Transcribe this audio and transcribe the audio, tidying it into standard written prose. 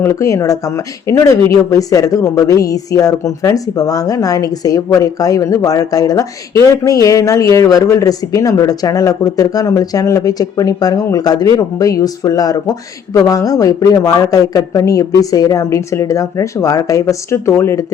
உங்களுக்கு என்னோட வீடியோ போய் சேர்றதுக்கு ரொம்பவே ஈஸியாக இருக்கும் ஃப்ரெண்ட்ஸ். இப்போ வாங்க, நான் இன்றைக்கி செய்ய போகிற காய் வந்து வாழைக்காயில் தான். ஏற்கனவே 7 நாள் 7 வறுவல் ரெசிபி நம்மளோட சேனலில் கொடுத்துருக்கேன். நம்மளோட சேனலில் போய் செக் பண்ணி பாருங்கள், உங்களுக்கு அதுவே ரொம்ப யூஸ்ஃபுல்லாக இருக்கும். இப்போ வாங்க, எப்படி வாழைக்காயை கட் பண்ணி எப்படி செய்கிறேன் அப்படின்னு சொல்லிட்டு தான் ஃப்ரெண்ட்ஸ். வாழைக்காயை ஃபஸ்ட்டு தோல் எடுத்து.